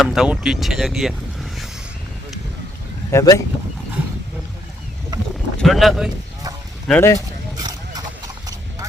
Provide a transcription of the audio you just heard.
આમ તો ઊંચી જ છે જગ્યા. હે ભાઈ, છોડ નાખ ભાઈ, નડે.